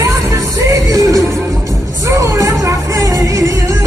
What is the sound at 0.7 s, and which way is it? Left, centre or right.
Music, right.